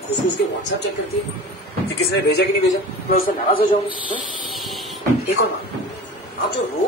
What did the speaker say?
घुस घुस के व्हाट्सएप चेक करती है कि किसने भेजा कि नहीं भेजा, मैं उससे नाराज हो जाऊंगी। एक और बात, आप जो रोज।